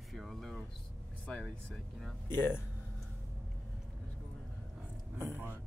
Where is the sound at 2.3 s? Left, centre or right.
Left.